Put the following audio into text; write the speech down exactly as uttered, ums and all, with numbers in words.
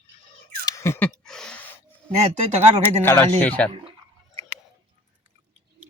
না, তুই তো কাঁঠাল খাইতে না। কাঁঠাল সেই স্বাদ।